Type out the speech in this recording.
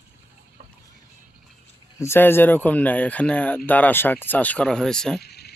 যে যেরকম নেয়। এখানে দাঁড়া শাক চাষ করা হয়েছে।